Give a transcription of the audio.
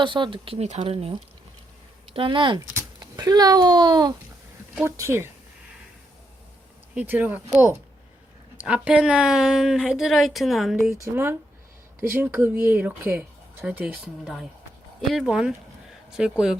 그래서 느낌이 다르네요. 일단은 플라워 꽃휠이 들어갔고 앞에는 헤드라이트는 안 돼 있지만 대신 그 위에 이렇게 잘 돼 있습니다. 1번 써있고 여기.